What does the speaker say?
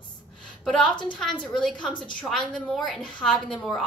But oftentimes it really comes to trying them more and having them more.